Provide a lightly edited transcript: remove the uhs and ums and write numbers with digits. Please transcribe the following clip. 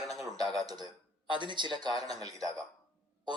ഉണ്ടാകാത്തത്? അതിന് ചില കാരണങ്ങൾ ഇതാകാം.